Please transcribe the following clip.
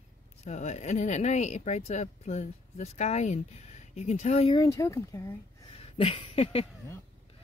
So, and then at night it brights up the sky, and you can tell you're in Tucumcari. Yeah.